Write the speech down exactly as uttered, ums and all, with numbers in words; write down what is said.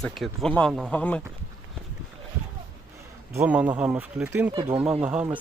Таке двома ногами. Двома ногами в клітинку, двома ногами.